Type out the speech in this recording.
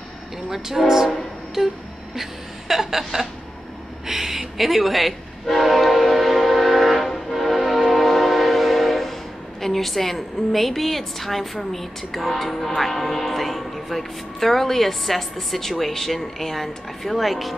Any more toots? Toot. Anyway. And you're saying, maybe it's time for me to go do my own thing. You've like thoroughly assessed the situation, and I feel like